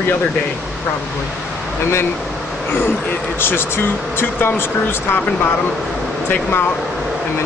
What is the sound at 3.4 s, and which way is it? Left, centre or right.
Speech, left.